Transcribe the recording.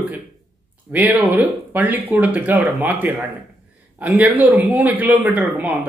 வேற ஒரு பள்ளிக்கூடத்துக்கு அவரை மாற்றிடுறாங்க. அங்கேருந்து ஒரு 3 கிலோமீட்டர் இருக்குமா அந்த